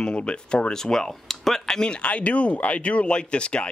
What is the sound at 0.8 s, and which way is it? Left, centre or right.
Speech, centre.